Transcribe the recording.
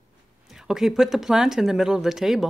Okay, put the plant in the middle of the table.